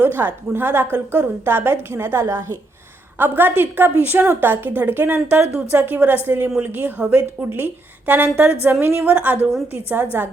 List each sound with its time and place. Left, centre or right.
0.0 s a woman's voice: right
3.2 s a woman's voice: right